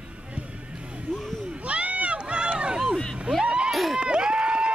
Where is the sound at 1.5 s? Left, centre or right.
Right.